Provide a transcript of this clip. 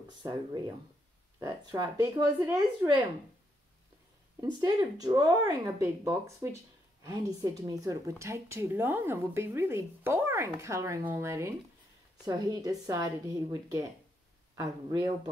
So real. That's right, because it is real. Instead of drawing a big box, which Andy said to me he thought it would take too long and would be really boring colouring all that in, so he decided he would get a real box.